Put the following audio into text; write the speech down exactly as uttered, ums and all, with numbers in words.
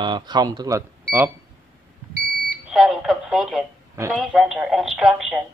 Không tức là off. Setting completed. Please enter instruction.